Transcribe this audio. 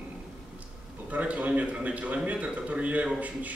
1,5 километра на километр, который я, в общем,